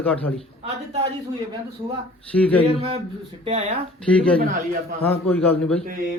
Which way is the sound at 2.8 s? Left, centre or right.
Centre.